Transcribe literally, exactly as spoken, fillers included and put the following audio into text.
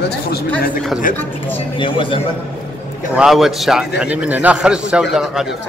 تخرج من هذاك الذهب اللي هو زعما. وها هو الشع، يعني من هنا خرج حتى ولا غادي.